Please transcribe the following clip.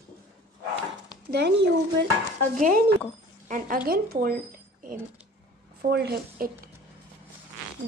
Then you will again go and again fold him it.